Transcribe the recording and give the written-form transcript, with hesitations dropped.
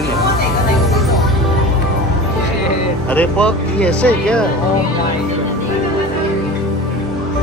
अरे पक, ये ऐसे है क्या?